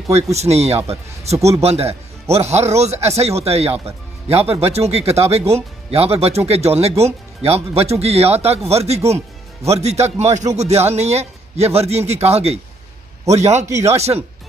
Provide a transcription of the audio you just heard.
कोई कुछ नहीं है यहाँ पर, स्कूल बंद है और हर रोज़ ऐसा ही होता है यहाँ पर। यहाँ पर बच्चों की किताबें गुम, यहाँ पर बच्चों के झोलने गुम, यहाँ पर बच्चों की यहाँ तक वर्दी गुम, वर्दी तक मास्टरों को ध्यान नहीं है ये वर्दी इनकी कहाँ गई। और यहाँ की राशन।